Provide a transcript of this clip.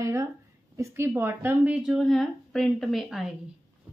आएगा। इसकी बॉटम भी जो है प्रिंट में आएगी।